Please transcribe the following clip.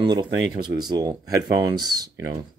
Little thing. He comes with his little headphones, you know,